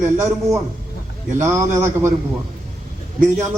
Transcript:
എല്ലാവരും പോവാണ്, എല്ലാ നേതാക്കന്മാരും പോവാണ്. ഞാൻ.